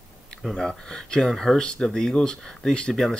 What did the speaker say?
And Jalen Hurts of the Eagles, they used to be on the